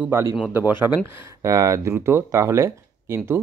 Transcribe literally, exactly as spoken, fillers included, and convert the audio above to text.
বালির মধ্যে বসাবেন দ্রুত, তাহলে কিন্তু।